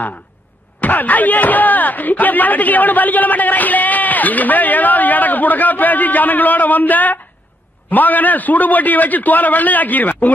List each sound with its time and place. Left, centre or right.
0.7 s speech: left